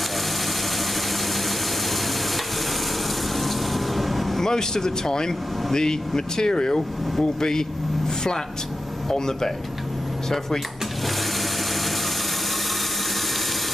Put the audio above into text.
Most of the time the material will be flat on the bed. So if we